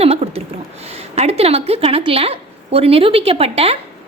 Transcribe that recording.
நம்ம கொடுத்துருக்குறோம். அடுத்து நமக்கு கணக்கில் ஒரு நிரூபிக்கப்பட்ட